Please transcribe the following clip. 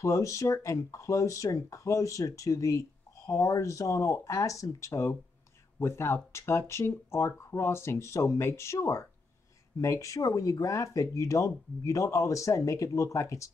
Closer and closer and closer to the horizontal asymptote without touching or crossing. So make sure when you graph it, you don't all of a sudden make it look like it's